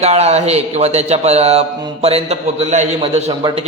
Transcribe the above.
card आहे किंवा त्याच्या पर्यंत पोहोचलेला आहे, ही मदत 100%